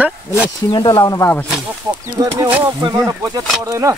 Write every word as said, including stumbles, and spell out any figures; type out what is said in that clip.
यसलाई सिमेन्ट लाउनु भएपछि पक्की गर्ने हो, बजेट पर्दैन।